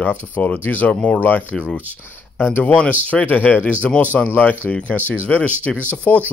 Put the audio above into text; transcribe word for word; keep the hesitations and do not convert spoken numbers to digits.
Have to follow. These are more likely routes. And the one straight ahead is the most unlikely. You can see it's very steep. It's a fault.